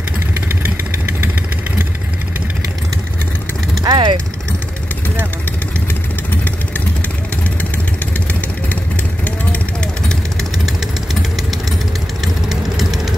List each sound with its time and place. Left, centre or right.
3.8 s vehicle: right
12.4 s vehicle: centre